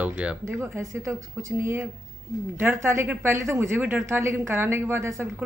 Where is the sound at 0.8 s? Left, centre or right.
Right.